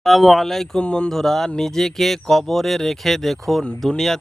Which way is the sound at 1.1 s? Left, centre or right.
Centre.